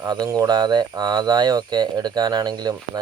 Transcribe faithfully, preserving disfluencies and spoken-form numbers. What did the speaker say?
അതും കൂടാതെ ആദായമൊക്കെ എടുക്കാനാണെങ്കിലും.